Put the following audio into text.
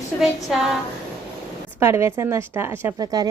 शुभेच्छा. पाडव्याचा नाश्ता अशा प्रकारे.